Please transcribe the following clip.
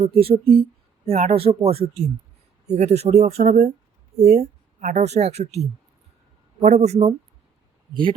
1863, 1865। এক্ষেত্রে সঠিক অপশান হবে এ, 1861। পরের প্রশ্ন, ঘেটো।